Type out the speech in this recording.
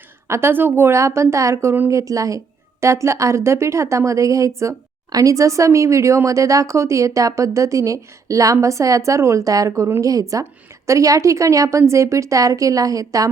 आता जो गोळा आपण तयार करून घेतला आहे त्यातलं अर्धं पीठ हातामध्ये घ्यायचं आणि जसं मी व्हिडिओमध्ये दाखवतीये त्या पद्धतीने लांब असा याचा रोल तयार करून घ्यायचा. तर या ठिकाणी आपण जे पीठ तयार केलं आहे त्या